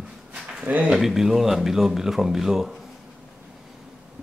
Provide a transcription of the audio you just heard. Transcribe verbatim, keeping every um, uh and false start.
A bit below lah, below, below, from below.